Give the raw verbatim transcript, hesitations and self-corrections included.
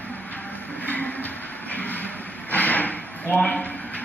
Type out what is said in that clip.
光。